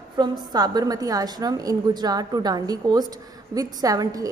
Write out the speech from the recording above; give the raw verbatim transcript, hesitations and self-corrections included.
From Sabarmati Ashram in Gujarat to Dandi Coast with seventy.